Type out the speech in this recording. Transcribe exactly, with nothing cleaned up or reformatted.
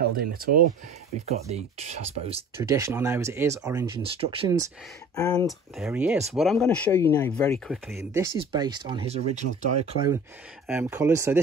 Held in at all. We've got the, I suppose, traditional now as it is, orange instructions, and there he is. What I'm going to show you now very quickly, and this is based on his original Diaclone um, colours. So this